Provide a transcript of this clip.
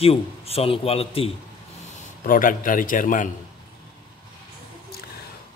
Sound Quality, produk dari Jerman.